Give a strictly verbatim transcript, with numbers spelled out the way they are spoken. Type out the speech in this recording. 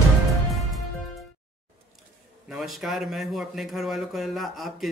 नमस्कार, मैं हूं अपने घर वालों को लल्ला आपके।